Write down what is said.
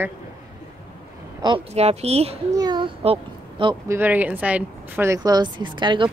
Oh, you got to pee? No. Oh, we better get inside before they close. He's got to go.